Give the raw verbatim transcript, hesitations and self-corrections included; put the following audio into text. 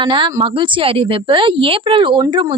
மகிழ்ச்சி அறிவிப்பு. ஏப்ரல் ஒன்று.